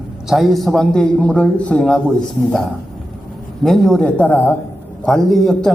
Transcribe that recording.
자위소방대 임무를 수행하고 있습니다. 매뉴얼에 따라 관리역장.